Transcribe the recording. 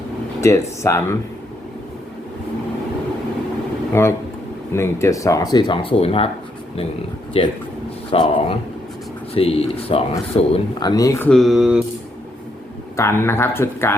73งวด172420ครับ172420อันนี้คือ กันนะครับ ชุดกัน